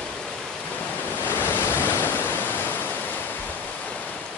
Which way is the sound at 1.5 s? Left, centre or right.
Left.